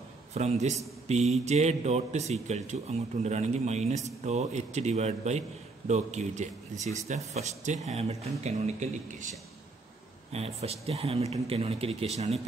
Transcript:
From this P j dot is equal to അങ്ങോട്ട് കൊണ്ടുവരാണെങ്കിൽ minus dou H divide by dou q j. This is the first Hamilton canonical equation. First Hamilton canonical equation ആണ്.